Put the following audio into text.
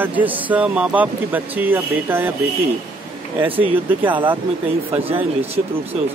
जिस माँ बाप की बच्ची या बेटा या बेटी ऐसे युद्ध के हालात में कहीं फंस जाए, निश्चित रूप से।